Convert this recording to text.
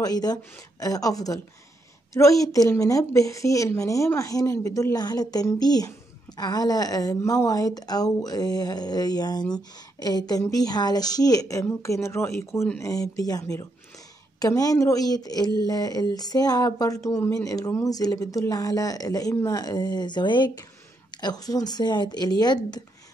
الرائي ده أفضل. رؤية المنبه في المنام أحيانا بتدل على التنبيه على موعد أو يعني تنبيه على شيء ممكن الرائي يكون بيعمله. كمان رؤية الساعة برضو من الرموز اللي بتدل على لا إما زواج، خصوصا ساعة اليد.